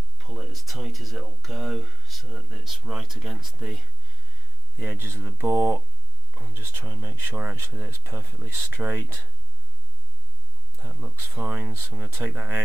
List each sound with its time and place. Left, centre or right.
0.2 s speech: centre
4.7 s speech: right
5.5 s speech: right
10.9 s speech: right